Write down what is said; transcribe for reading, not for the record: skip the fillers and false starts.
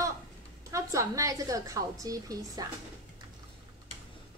他转卖这个烤鸡披萨。